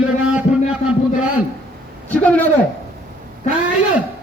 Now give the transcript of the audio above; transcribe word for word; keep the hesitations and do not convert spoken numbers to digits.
가 불명확한 분들은 지금이라도 과연.